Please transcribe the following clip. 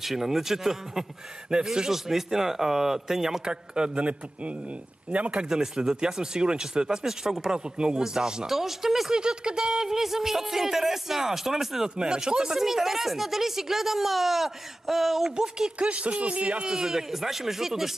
Не чета. Не, всъщност, наистина, те няма как да не следят. И аз съм сигурен, че следят. Аз мисля, че това го правят от много отдавна. Защо ще ме следят къде влизам? Защото си интересна! Що не ме следят мене? Защото съм интересна? Дали си гледам обувки, къщи или... Всъщност и аз те следях. Знаеш ли, между другото,